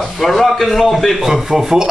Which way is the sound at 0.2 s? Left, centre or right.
Centre.